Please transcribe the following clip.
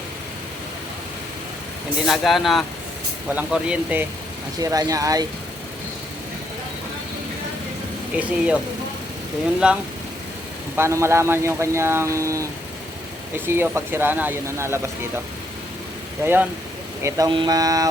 Hindi nagana, walang kuryente, ang sira niya ay ECU. So yun lang kung paano malaman yung kanyang ECU pag sira na, yun ang nalabas dito. So yun, itong